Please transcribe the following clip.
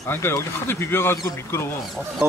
아, 그러니까 여기 하도 비벼가지고 미끄러워.